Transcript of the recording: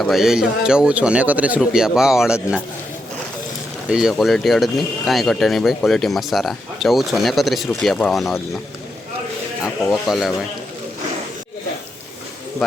ભાઈ, જોઈ લો, 1431 રૂપિયા ભાવ અડદના. જોઈ લો ક્વોલિટી અડદની, કાંઈ ઘટે નહીં ભાઈ, ક્વોલિટીમાં સારા. 1431 રૂપિયા ભાવનો અડદનો આખો વકલ હે ભાઈ.